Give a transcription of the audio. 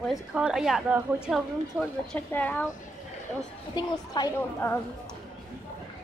What is it called? Oh yeah, the hotel room tour. Go check that out. I think it was titled.